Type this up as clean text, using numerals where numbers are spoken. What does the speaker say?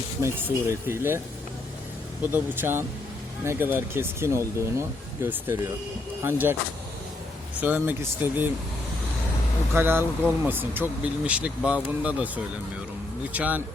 Etmek suretiyle bu da bıçağın ne kadar keskin olduğunu gösteriyor. Ancak söylemek istediğim, ukalalık olmasın. Çok bilmişlik babında da söylemiyorum. Bıçağın